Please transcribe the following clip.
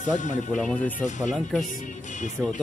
Stack, manipulamos estas palancas y este botón.